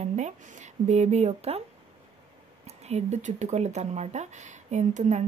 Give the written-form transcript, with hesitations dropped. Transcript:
అంటే బేబీ యొక్క హెడ్ చుట్టుకొలత అనమాట. ఎంత ఉందంటే.